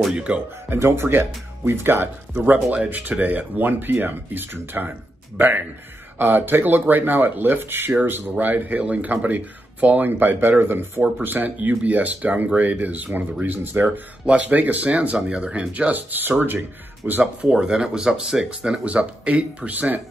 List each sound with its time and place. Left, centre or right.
0.1 s speech: right
0.7 s speech: right
1.0 s speech: right; by 15.9 s centre
15.9 s speech: right
17.5 s speech: centre
18.9 s speech: right